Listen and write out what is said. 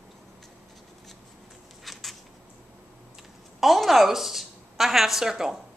Almost a half circle.